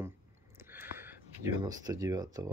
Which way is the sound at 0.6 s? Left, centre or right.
Centre.